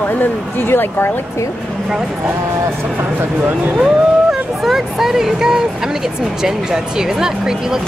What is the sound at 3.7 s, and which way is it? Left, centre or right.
Speech, centre.